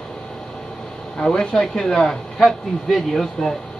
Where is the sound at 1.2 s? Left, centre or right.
Left.